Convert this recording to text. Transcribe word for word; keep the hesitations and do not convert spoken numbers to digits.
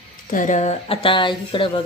तर आता इकडं बघा.